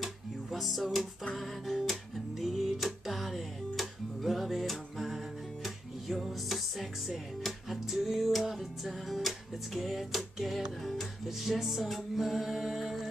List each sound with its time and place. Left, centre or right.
0.0 s music: centre